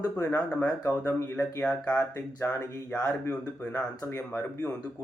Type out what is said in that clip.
வந்து போயினா நம்ம கௌதம், இலக்கியா, கார்த்திக், ஜானகி யாருமே வந்து போயினா அஞ்சலியை மறுபடியும் வந்து